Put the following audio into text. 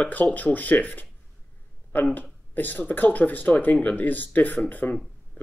A cultural shift. And the culture of historic England is different from